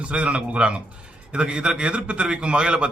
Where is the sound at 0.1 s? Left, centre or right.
Right.